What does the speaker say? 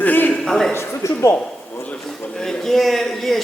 Але Це чудово. Є.